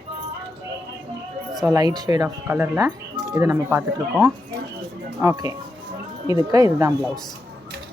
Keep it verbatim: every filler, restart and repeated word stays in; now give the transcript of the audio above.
So light shade of கலரில் இது நம்ம பார்த்துட்ருக்கோம். ஓகே, இதுக்கு இதுதான் ப்ளவுஸ்.